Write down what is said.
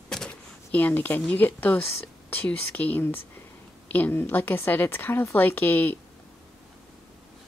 And again, you get those two skeins in, like I said, it's kind of like a